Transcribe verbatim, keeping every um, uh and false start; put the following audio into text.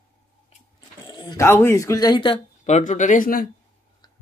का हुई स्कूल जाही त पढ़ तो डरेस ना।